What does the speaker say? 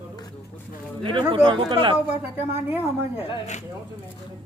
એ તો અડધો કલાક. પડશે, તેમાં નહીં સમજે.